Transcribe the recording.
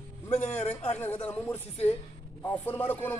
Mene reng a nga tana Momar Cissé a fon mara kono.